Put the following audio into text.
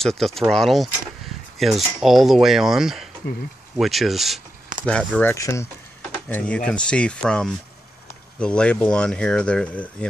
That the throttle is all the way on, which is that direction, and you can see from the label on here there, you